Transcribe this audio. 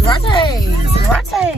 Rate.